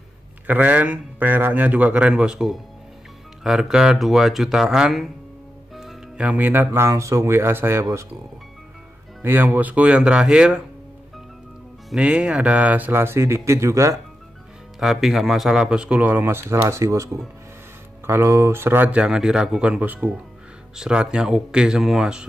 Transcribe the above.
Keren, peraknya juga keren bosku. Harga 2 jutaan. Yang minat langsung WA saya bosku. Ini yang bosku yang terakhir. Ini ada selasi dikit juga, tapi nggak masalah bosku kalau masih selasi bosku. Kalau serat jangan diragukan bosku, seratnya oke semua.